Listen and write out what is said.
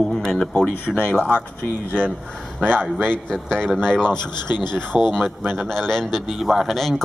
En de politionele acties. En nou ja, u weet, het hele Nederlandse geschiedenis is vol met een ellende waar geen enkel